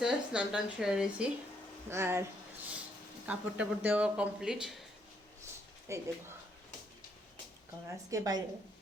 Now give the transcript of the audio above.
স্নান টান সেরে রয়েছি আর কাপড় টাপড় দেওয়া কমপ্লিট। এই দেখো, কারণ আজকে বাইরে।